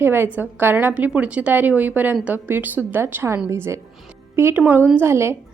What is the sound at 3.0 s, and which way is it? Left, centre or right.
A woman's voice, right.